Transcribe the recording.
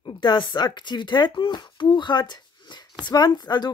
Das Aktivitätenbuch hat 20, also